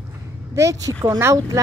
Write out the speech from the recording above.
de Chiconautla.